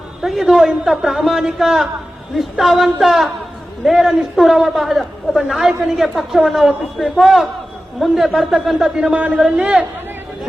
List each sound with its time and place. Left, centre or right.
0.2 s a man's voice: centre
9.0 s a man's voice: centre